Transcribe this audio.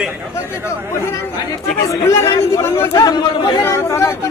खुल्ला राजनीति भन्नुहुन्छ।